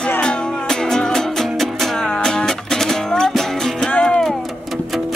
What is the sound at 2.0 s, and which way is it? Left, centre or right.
Music, centre.